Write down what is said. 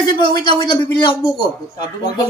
Wait lang, wait lang, bibili ako buko. Sabi ko.